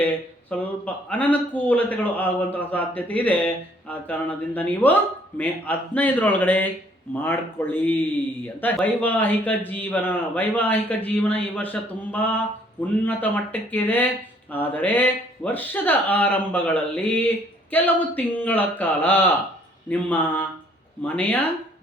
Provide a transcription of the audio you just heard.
ಸ್ವಲ್ಪ ಅನನುಕೂಲತೆಗಳು ಆಗುವಂತಹ ಸಾಧ್ಯತೆ ಇದೆ. ಆ ಕಾರಣದಿಂದ ನೀವು ಮೇ 15ರೊಳಗಡೆ ಮಾಡಿಕೊಳ್ಳಿ ಅಂತ. ವೈವಾಹಿಕ ಜೀವನ ಈ ವರ್ಷ ತುಂಬ ಉನ್ನತ ಮಟ್ಟಕ್ಕಿದೆ. ಆದರೆ ವರ್ಷದ ಆರಂಭಗಳಲ್ಲಿ ಕೆಲವು ತಿಂಗಳ ಕಾಲ ನಿಮ್ಮ ಮನೆಯ